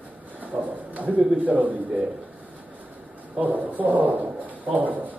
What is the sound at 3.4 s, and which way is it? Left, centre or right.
A man's voice, right.